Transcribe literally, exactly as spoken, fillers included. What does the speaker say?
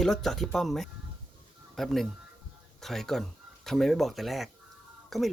รถจอดที่ป้อมไหม แป๊บหนึ่ง ถอยก่อนทำไมไม่บอกแต่แรก ก็ไม่